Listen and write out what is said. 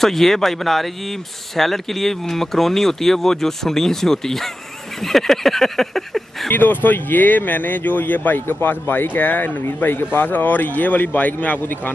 तो ये भाई बना रहे जी सैलड के लिए मकरोनी होती है, वो जो सुंडियों से होती है। जी दोस्तों, ये मैंने जो ये भाई के पास बाइक है, नवीद भाई के पास, और ये वाली बाइक मैं आपको दिखाना।